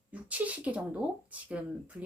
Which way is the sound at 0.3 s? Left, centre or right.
Centre.